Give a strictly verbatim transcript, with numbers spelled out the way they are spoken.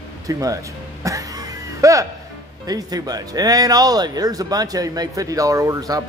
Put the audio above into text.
Too much. He's too much. It ain't all of you. There's a bunch of you make fifty dollar orders. I